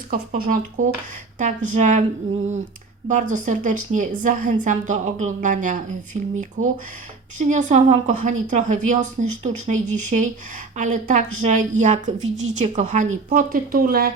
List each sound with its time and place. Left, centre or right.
0.1 s a woman's voice: right
3.1 s a woman's voice: right